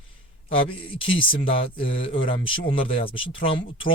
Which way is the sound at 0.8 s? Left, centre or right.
Left.